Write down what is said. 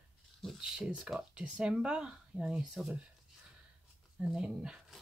which has got December, you know, sort of, and then